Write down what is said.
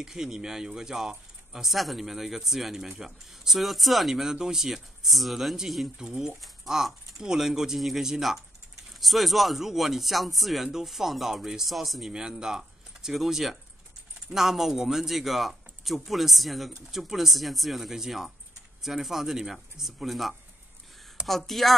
里面有个叫set 里面的一个资源里面去。所以说这里面的东西只能进行读啊，不能够进行更新的。所以说，如果你将资源都放到 resource 里面的这个东西，那么我们这个就不能实现资源的更新啊。只要你放在这里面是不能的。好，第二。